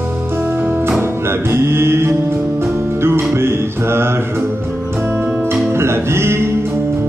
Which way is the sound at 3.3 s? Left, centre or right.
Right.